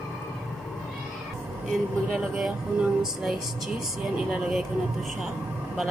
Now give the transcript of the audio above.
And maglalagay ako ng sliced cheese. Yan, ilalagay ko na to siya.